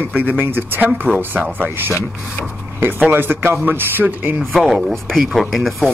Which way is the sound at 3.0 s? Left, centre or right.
Right.